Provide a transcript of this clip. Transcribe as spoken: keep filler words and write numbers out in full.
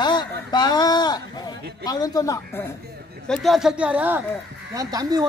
பா அப்படின்னு சொன்னான். செட்டியார் செட்டியாரு என் தம்பி.